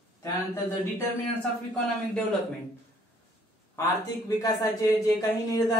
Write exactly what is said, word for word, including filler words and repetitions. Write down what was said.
त्यानंतर the determinants of economic development, आर्थिक विकासाचे जे काही निर्धारक.